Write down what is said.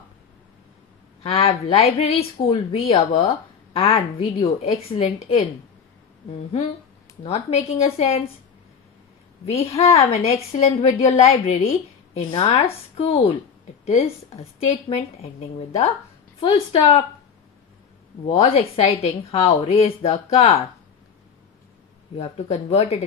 Have library school be our and video excellent in. Not making a sense. We have an excellent video library in our school. It is a statement ending with the full stop. Was exciting how race the car. You have to convert it.